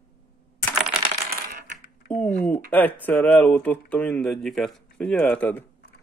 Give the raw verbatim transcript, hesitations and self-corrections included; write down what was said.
Ú, egyszerre eloltotta mindegyiket. Figyelted?